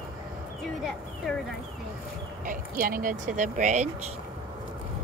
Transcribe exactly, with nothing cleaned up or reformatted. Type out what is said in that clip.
Do that third, I think. All right, you wanna go to the bridge?